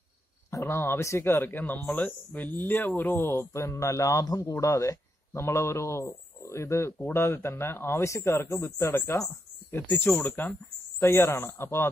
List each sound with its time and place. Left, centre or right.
0.5 s a man's voice: left
11.0 s a man's voice: left